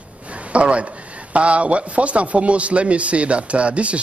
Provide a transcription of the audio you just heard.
All right. Well, first and foremost, let me say that this is